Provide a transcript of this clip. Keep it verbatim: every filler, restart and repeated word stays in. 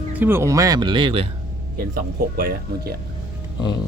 ที่มือองค์แม่เป็นเลขเลย เห็นสองหกไว้อะเมื่อกี้ เออ